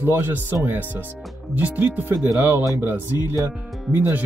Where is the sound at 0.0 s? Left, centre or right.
Right.